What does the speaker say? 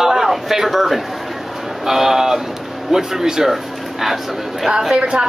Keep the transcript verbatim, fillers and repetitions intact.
Wow. Favorite bourbon? Um, Woodford Reserve. Absolutely. Uh, favorite top.